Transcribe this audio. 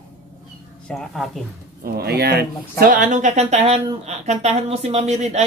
Sa akin. Oh, ayan. So, anong kantahan mo si Mami Red?